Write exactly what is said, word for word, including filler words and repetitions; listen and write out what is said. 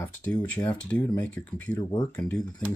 Have to do what you have to do to make your computer work and do the things.